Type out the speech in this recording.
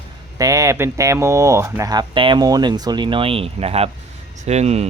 แต่เป็นแตโมนะครับแตโม1 solenoid นะครับ ซึ่ง